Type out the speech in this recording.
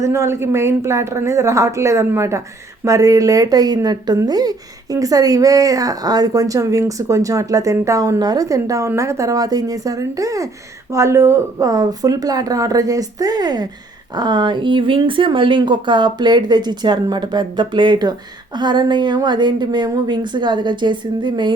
వదిన వాళ్ళకి main platter అనేది రావట్లేదు అనమాట. మరి లేట్ అయ్యినట్టుంది. ఇంక సరే ఇవే అది కొంచెం వింగ్స్ కొంచెం అట్లా తింటా ఉన్నారు. తింటా ఉన్నాక తర్వాత ఏం చేశారంటే వాళ్ళు full platter order చేస్తే ఈ వింగ్సే మళ్ళీ ఇంకొక ప్లేట్ తెచ్చి ఇచ్చారనమాట, పెద్ద ప్లేట్. హరన్నయ్య ఏమో అదేంటి మేము వింగ్స్ కాదుగా చేసింది, మెయిన్.